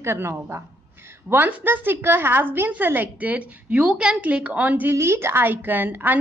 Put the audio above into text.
करना होगा। Once the sticker has been selected, you can click on delete icon.